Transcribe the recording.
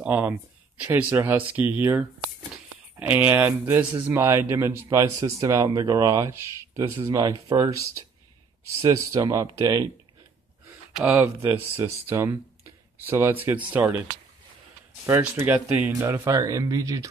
Chaser Husky here, and this is my system out in the garage. This is my first system update of this system, so let's get started. First, we got the Notifier MVG